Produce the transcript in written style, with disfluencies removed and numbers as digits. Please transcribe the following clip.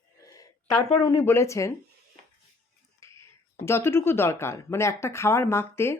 তারপর উনি বলেছেন যতটুকু দরকার, মানে একটা খাবার মাখতে।